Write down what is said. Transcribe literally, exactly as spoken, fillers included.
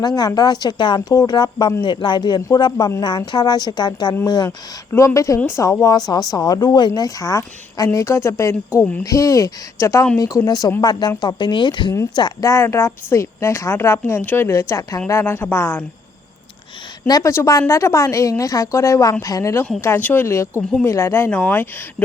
นักงานราชการผู้รับบำเหน็จรายเดือน ผู้รับบำนาญข้าราชการการเมือง รวมไปถึงสวสสด้วยนะคะ อันนี้ก็จะเป็นกลุ่มที่จะต้องมีคุณสมบัติดังต่อไปนี้ถึงจะได้รับสิทธิ์นะคะ รับเงินช่วยเหลือจากทางด้านรัฐบาล ในปัจจุบันรัฐบาลเองนะคะก็ได้วางแผนในเรื่องของการช่วยเหลือกลุ่มผู้มีรายได้น้อย